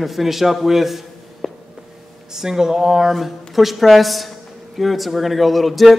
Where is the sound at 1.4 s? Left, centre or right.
Centre.